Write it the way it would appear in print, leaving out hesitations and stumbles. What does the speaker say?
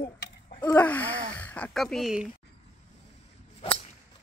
우와, 아까비.